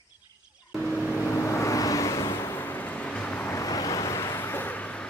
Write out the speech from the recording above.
(no speech)